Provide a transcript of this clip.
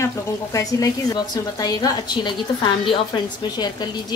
आप लोगों को कैसी लगी बॉक्स में बताइएगा। अच्छी लगी तो फैमिली और फ्रेंड्स में शेयर कर लीजिए।